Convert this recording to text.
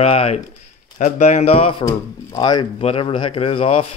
Right, headband off, or whatever the heck it is off.